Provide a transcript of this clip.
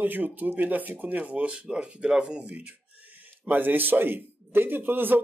De YouTube ainda fico nervoso na hora que gravo um vídeo. Mas é isso aí. Dentre todas as